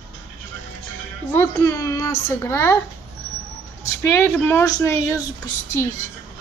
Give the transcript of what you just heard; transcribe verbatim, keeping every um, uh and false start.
Вот у нас игра. Теперь можно ее запустить.